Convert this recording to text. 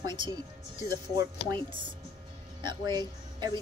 Going to do the 4 points. That way every